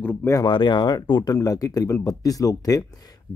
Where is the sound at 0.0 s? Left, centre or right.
Left.